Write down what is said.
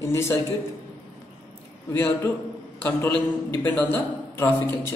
In this circuit we have to controlling depend on the traffic actually.